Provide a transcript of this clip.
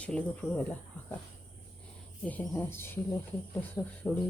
ছিল দুপুরবেলা ফাঁকা। এখানে ছিল সেগুলো সব সরিয়ে।